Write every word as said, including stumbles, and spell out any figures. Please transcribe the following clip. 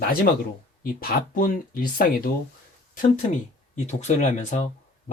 마지막으로 이 바쁜 일상에도 틈틈이 이 독서를 하면서.